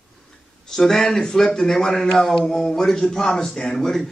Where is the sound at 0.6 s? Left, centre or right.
Centre.